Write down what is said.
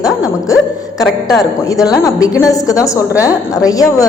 தான் நமக்கு கரெக்டாக இருக்கும். இதெல்லாம் நான் பிகினர்ஸ்க்கு தான் சொல்கிறேன். நிறைய.